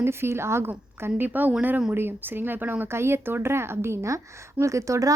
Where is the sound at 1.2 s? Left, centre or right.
Right.